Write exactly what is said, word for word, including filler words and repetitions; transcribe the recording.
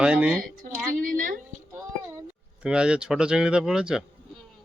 হয়নি। ছোট চিংড়ি না? তুমি আজ ছোট চিংড়িতে পড়েছো?